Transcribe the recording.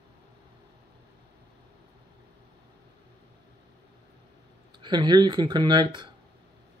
And here you can connect.